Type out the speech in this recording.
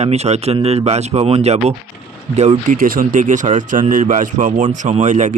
আমি শরৎচন্দ্রের বাসভবন যাব। দেউলটি স্টেশন থেকে শরৎচন্দ্রের বাসভবন সময় লাগে।